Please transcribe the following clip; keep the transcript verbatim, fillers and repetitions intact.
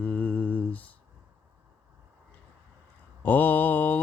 All.